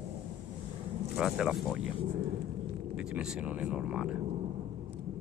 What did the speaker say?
Guardate la foglia, ditemi se non è normale.